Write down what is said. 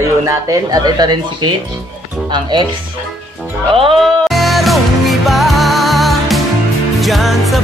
Tayo natin at ito rin si Kate, ang ex. Oh! Merong iba dyan sa